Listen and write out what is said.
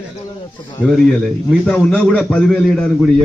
ఎవరు ఇయ్యలే. మిగతా ఉన్నా కూడా 10,000 ఇవ్వడానికి కూడా.